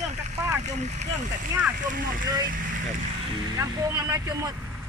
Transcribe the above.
รื่องซักผ้าจมเครื่องตัดหญ้าจมหมดเลย ครับ ลำโพงลำไรจมหมด